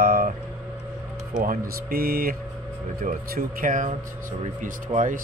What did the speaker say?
400 speed. We'll do a 2 count, so repeats twice.